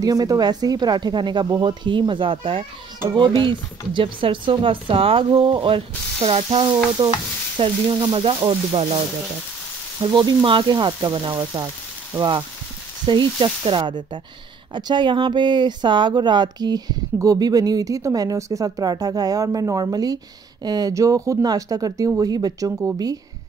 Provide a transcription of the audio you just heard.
सर्दियों में तो वैसे ही पराठे खाने का बहुत ही मज़ा आता है, और वो भी जब सरसों का साग हो और पराठा हो तो सर्दियों का मज़ा और दुबाला हो जाता है, और वो भी माँ के हाथ का बना हुआ साग, वाह सही चस करा देता है। अच्छा, यहाँ पे साग और रात की गोभी बनी हुई थी तो मैंने उसके साथ पराठा खाया। और मैं नॉर्मली जो ख़ुद नाश्ता करती हूँ वही बच्चों को भी।